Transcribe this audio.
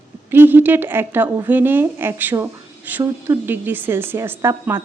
Preheated একটা ওভেনে 170 degree Celsius তাপমাত্রা।